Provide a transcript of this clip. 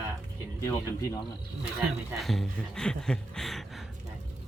เห็น ที่ว่าเป็นพี่น้องกัน ไม่ใช่ไม่ใช่ ใช่